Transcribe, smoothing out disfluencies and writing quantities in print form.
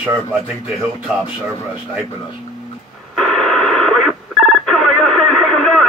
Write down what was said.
Surf, I think the hilltops are sniping us. Well, you somebody else and take them down.